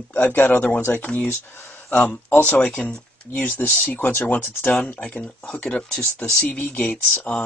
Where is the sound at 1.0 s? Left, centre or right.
Left.